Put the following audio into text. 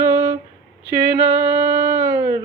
চেনার।